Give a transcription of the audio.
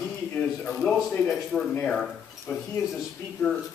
He is a real estate extraordinaire, but he is a speaker.